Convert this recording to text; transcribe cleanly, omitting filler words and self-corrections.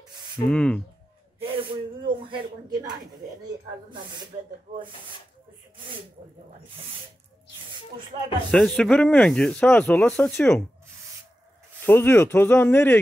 Her gün yiyorsun, her gün yine aynı. Beni ağzından dedi, ben de böyle süpüreyim kocaman. Kuşlar da Sen süpürmüyorsun ki. Sağa sola saçıyorsun. Tozuyor. Tozan nereye?